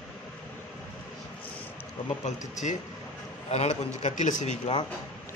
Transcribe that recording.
ரொம்ப பழுத்துச்சு, அதனால் கொஞ்சம் கத்தியில் சீவிக்கலாம்.